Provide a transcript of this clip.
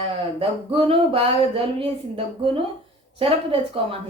దగ్గును బాగా జలుబు చేసిన దగ్గును సిరప్ తెచ్చుకోమంటున్నారు.